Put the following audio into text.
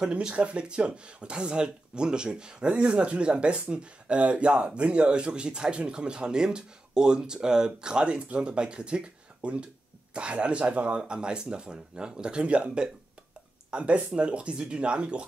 Mich reflektieren und das ist halt wunderschön. Und dann ist es natürlich am besten, ja, wenn ihr Euch wirklich die Zeit für den Kommentar nehmt und gerade insbesondere bei Kritik, und da lerne ich einfach am meisten davon. Ne? Und da können wir am besten dann auch diese Dynamik auch.